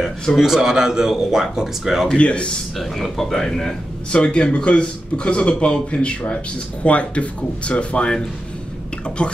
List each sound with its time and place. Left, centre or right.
0.4 s speech: centre
2.0 s a man's voice: left
2.8 s speech: centre
4.1 s a man's voice: centre
9.2 s a man's voice: left